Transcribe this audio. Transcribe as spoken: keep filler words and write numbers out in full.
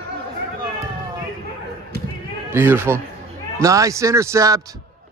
Beautiful. Nice intercept.